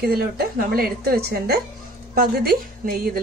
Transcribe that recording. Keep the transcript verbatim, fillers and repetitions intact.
ഇതിലോട്ട് നമ്മൾ എടുത്തു വെച്ചതിന്റെ പകുതി നെയ്യ് ഇതിൽ.